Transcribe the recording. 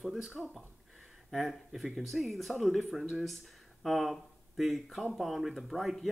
For this compound. And if you can see, the subtle difference is the compound with the bright